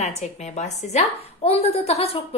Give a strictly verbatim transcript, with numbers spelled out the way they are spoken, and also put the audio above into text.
Çekmeye başlayacağım. Onda da daha çok